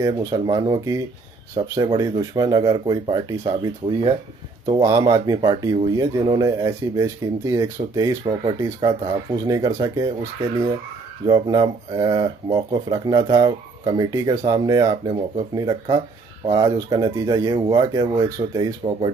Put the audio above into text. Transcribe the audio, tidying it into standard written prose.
मुसलमानों की सबसे बड़ी दुश्मन अगर कोई पार्टी साबित हुई है तो वो आम आदमी पार्टी हुई है, जिन्होंने ऐसी बेशकीमती 123 प्रॉपर्टीज़ का तहफ़्फ़ुज़ नहीं कर सके। उसके लिए जो अपना मौक़िफ़ रखना था कमेटी के सामने, आपने मौक़िफ़ नहीं रखा और आज उसका नतीजा ये हुआ कि वो 123 प्रॉपर्टी।